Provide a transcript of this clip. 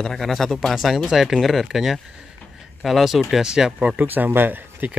Karena satu pasang itu saya dengar harganya kalau sudah siap produk sampai